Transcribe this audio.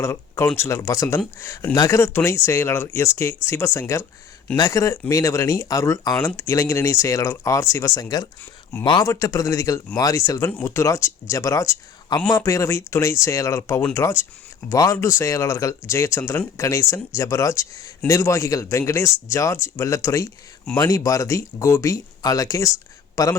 Councillor Vasanthan, நகர துணை செயலாளர் SK Sivasankar, நகர மீனவரணி அருள் ஆனந்த், இளைஞரணி செயலாளர் R Sivasankar, மாவட்ட பிரதிநிதிகள் மாரிசெல்வன், முத்துராஜ், ஜெபராஜ், அம்மா பேரவை துணை செயலாளர் பவுன்ராஜ், வார்டு செயலாளர்கள் ஜெயச்சந்திரன், கணேசன், ஜெபராஜ், நிர்வாகிகள் வெங்கடேஷ், ஜார்ஜ் வெள்ளத்துறை, மணி பாரதி, கோபி, அழகேஷ், பரம.